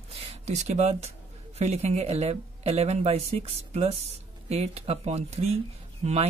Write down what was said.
तो इसके बाद फिर लिखेंगे 11/6 plus 8/3।